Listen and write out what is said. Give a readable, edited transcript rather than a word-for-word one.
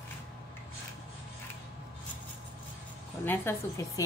Con eso es suficiente.